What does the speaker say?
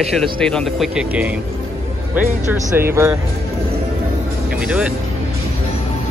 I should have stayed on the quick hit game. Wager saver. Can we do it?